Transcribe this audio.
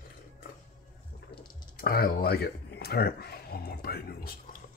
I like it. All right, one more bite of noodles.